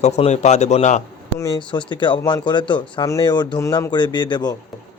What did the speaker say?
কখনোই পা দেব না। তুমি ষষ্ঠীকে অপমান করলে তো সামনেই ওর ধুমধাম করে বিয়ে দেব।